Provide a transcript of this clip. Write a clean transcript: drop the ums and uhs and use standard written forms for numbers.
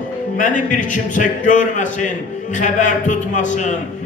Məni bir kimsə görməsin, xəbər tutmasın.